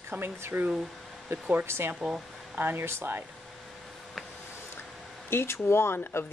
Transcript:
Coming through the cork sample on your slide. Each one of